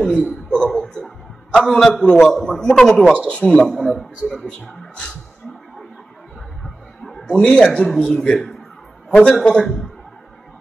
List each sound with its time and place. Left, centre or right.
0.0 s speech: centre
1.0 s a sound: centre
2.0 s a man's voice: centre
3.3 s speech: left
3.6 s speech: centre
4.5 s speech: centre
6.6 s a sound: centre
7.2 s a man's voice: centre